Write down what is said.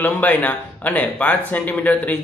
લંબાઈના અને 5 સેન્ટીમીટર ત્રિજ્યા.